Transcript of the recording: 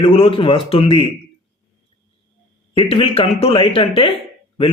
వెలుగులోకి వస్తుంది. It will come to light అంటే.